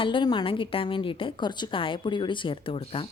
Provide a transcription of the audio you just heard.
നല്ലൊരു മണം കിട്ടാൻ വേണ്ടിയിട്ട് കുറച്ച് കായപ്പൊടി കൂടി ചേർത്ത് കൊടുക്കാം.